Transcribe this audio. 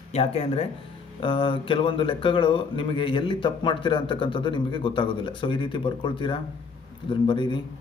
ಯಾಕೆ ಅಂದರೆ ಕೆಲವೊಂದು ಲೆಕ್ಕಗಳು ನಿಮಗೆ ಎಲ್ಲಿ ತಪ್ಪು ಮಾಡ್ತೀರಾ ಅಂತಕ್ಕಂಥದ್ದು ನಿಮಗೆ ಗೊತ್ತಾಗೋದಿಲ್ಲ. ಸೊ ಈ ರೀತಿ ಬರ್ಕೊಳ್ತೀರಾ, ಇದನ್ನು ಬರೀರಿ.